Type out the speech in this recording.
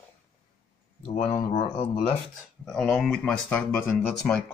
The one on the left, along with my start button, that's my